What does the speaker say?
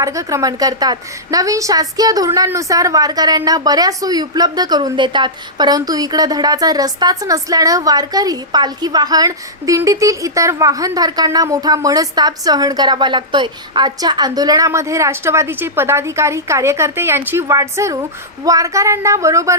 मार्गक्रमण करतात. नवीन शासकीय धोरणांनुसार वारकऱ्यांना बऱ्याच सोयी उपलब्ध करून देतात, परंतु इकडं धडाचा रस्ताच नसल्यानं वारकरी, पालखी वाहन, दिंडीतील इतर वाहनधारकांना मोठा मनस्ताप सहन करावा लागतोय. आजच्या आंदोलनामध्ये राष्ट्रवादीचे पदाधिकारी, कार्यकर्ते यांची वाटसरू वारकऱ्यांना बरोबर.